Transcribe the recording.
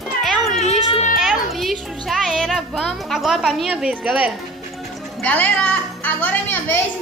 É um lixo, é um lixo, já era. Vamos agora pra minha vez, galera. Galera, agora é minha vez.